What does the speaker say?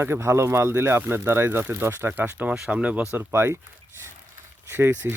আপনাকে ভালো মাল দিলে আপনার দ্বারাই যাতে 10টা কাস্টমার সামনে বছর পাই, সেই।